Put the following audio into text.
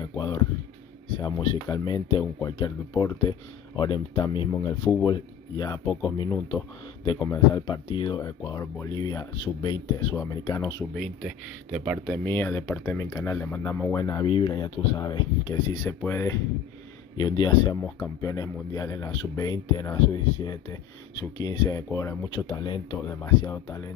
Ecuador, sea musicalmente o en cualquier deporte. Ahora está mismo en el fútbol, ya a pocos minutos de comenzar el partido Ecuador-Bolivia sub-20, sudamericano sub-20. De parte mía, de parte de mi canal, le mandamos buena vibra, ya tú sabes que sí se puede. Y un día seamos campeones mundiales en la sub-20, en la sub-17, sub-15. Ecuador hay mucho talento, demasiado talento.